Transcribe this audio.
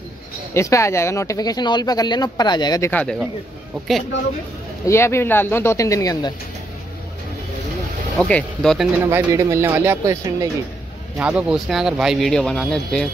इस पे आ जाएगा नोटिफिकेशन, ऑल पे कर लेना, ऊपर आ जाएगा, दिखा देगा। ओके, ये अभी डाल दूँ 2-3 दिन के अंदर। ओके, 2-3 दिन में भाई वीडियो मिलने वाली है आपको इस संडे की। यहाँ पे पूछते हैं अगर भाई वीडियो बनाने दे।